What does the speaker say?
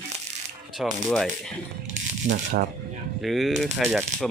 ช่องด้วย นะครับ หรือใครอยากชม